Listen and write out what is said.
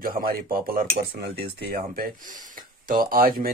जो हमारी popular personalities थी यहाँ पे। तो आज मैं।